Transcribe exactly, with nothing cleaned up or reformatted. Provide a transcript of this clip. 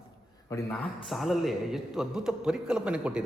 ನೋಡಿ, ನಾಲ್ಕು ಸಾಲಲ್ಲೇ ಎಷ್ಟು ಅದ್ಭುತ ಪರಿಕಲ್ಪನೆ ಕೊಟ್ಟಿದ್ದಾರೆ.